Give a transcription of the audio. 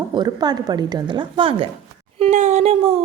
ஒரு பாட்டு பாடிட்டு வந்துடலாம் வாங்க. நானும்.